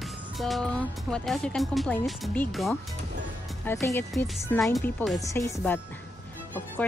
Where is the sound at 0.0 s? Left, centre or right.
Centre.